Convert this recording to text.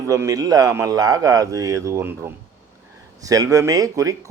செல்வம் இல்லாமல் ஆகாது எது ஒன்றும். செல்வமே.